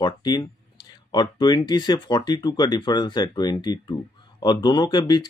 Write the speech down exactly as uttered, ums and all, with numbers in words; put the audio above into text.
Fourteen और twenty से forty two का डिफरेंस है ट्वेंटी टू और दोनों के बीच।